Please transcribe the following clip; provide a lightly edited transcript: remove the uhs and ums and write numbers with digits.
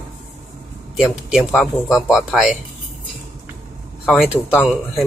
เตรียมความหุ่นความปลอดภัย เข้าให้ถูกต้องให้